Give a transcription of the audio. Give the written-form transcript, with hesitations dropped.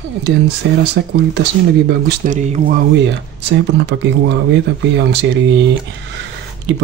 Dan saya rasa kualitasnya lebih bagus dari Huawei ya. Saya pernah pakai Huawei tapi yang seri di